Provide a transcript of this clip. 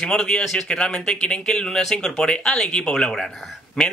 Días si es que realmente quieren que el Luna se incorpore al equipo blaugrana.